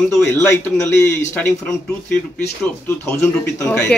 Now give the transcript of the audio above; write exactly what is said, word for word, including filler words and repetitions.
ನಮ್ದು ಎಲ್ಲ ಐಟಮ್ ನಲ್ಲಿ starting from two three rupees to up to thousand rupees ತನಕ ಇದೆ.